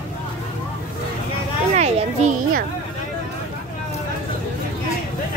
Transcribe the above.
Cái này làm gì nhỉ?